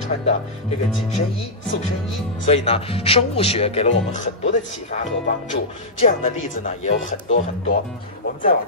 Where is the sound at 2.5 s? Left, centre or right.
Centre.